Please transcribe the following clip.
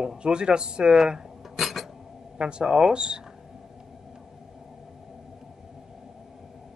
So sieht das Ganze aus.